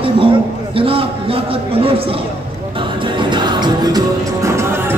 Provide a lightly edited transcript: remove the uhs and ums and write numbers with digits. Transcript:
हूँ जनाब लियाकत बलोच साहब।